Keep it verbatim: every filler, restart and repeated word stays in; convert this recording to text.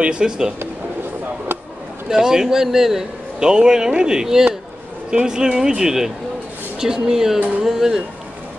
Your sister? They all went there. They all went already? Yeah. So who's living with you then? Just me and my mum, innit?